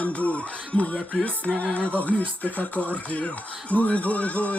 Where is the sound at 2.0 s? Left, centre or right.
Left.